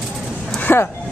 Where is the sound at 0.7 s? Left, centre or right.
Left.